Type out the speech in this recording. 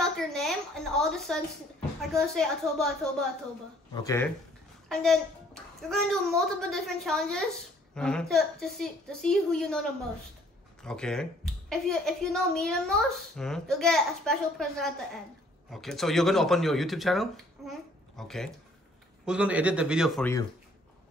Out their name, and all the sons are gonna say Atoba, Atoba, Atoba. Okay. And then you're gonna do multiple different challenges to see who you know the most. Okay. If you know me the most, you'll get a special present at the end. Okay. So you're gonna open your YouTube channel? Mm-hmm. Okay. Who's gonna edit the video for you?